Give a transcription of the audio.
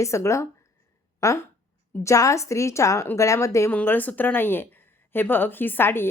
सगळं? आ, ज्या स्त्रीच्या गळ्यामध्ये मंगळसूत्र नाही आहे, हे बघ ही साडी.